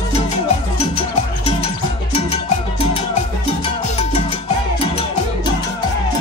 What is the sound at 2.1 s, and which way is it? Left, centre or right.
Salsa music, centre.